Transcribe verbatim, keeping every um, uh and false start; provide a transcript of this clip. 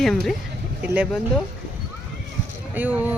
ರೀ. ಇಲ್ಲೇ ಬಂದು ಇವು.